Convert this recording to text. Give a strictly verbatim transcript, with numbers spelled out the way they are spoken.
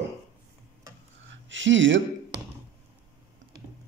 Here.